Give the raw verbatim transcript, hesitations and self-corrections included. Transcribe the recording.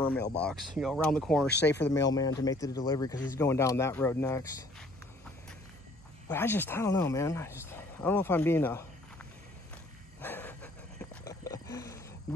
Mailbox, you know, around the corner, safe for the mailman to make the delivery because he's going down that road next. But I just, I don't know, man. I just, I don't know if I'm being a